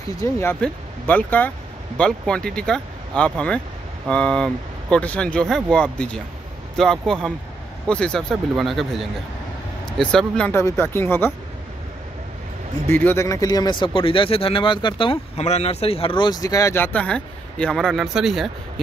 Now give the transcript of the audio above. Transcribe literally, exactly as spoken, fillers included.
कीजिए या फिर बल्क का बल्क क्वांटिटी का आप हमें कोटेशन जो है वो आप दीजिए, तो आपको हम उस हिसाब से बिल बना के भेजेंगे। ये सभी प्लांट अभी पैकिंग होगा। वीडियो देखने के लिए मैं सबको हृदय से धन्यवाद करता हूँ। हमारा नर्सरी हर रोज़ दिखाया जाता है, ये हमारा नर्सरी है।